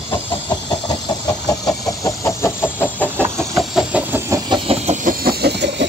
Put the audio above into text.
(no speech)